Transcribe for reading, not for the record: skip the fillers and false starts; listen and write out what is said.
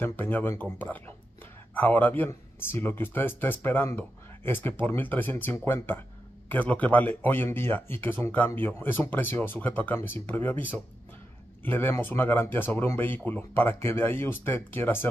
Empeñado en comprarlo. Ahora bien, si lo que usted está esperando es que por 1350, que es lo que vale hoy en día y que es un cambio, es un precio sujeto a cambio sin previo aviso, le demos una garantía sobre un vehículo para que de ahí usted quiera hacer